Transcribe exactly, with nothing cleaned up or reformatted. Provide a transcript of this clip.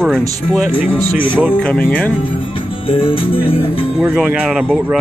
In Split, you can see the boat coming in. We're going out on a boat ride.